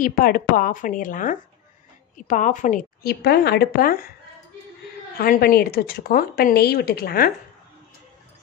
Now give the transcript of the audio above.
இப்போ அடுப்பை ஆஃப் பண்ணிடலாம். இப்போ ஆஃப் பண்ணி இப்போ அடுப்பை ஆன் பண்ணி எடுத்து வச்சுருக்கோம். இப்போ நெய் விட்டுக்கலாம்.